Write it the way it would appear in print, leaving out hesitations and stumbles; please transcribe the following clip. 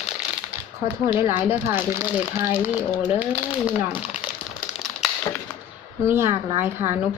ขอโทษหลายๆ เด้อค่ะ ที่บ่ได้ถ่ายวิดีโอเลยพี่น้อง หนูยากหลายค่ะ หนู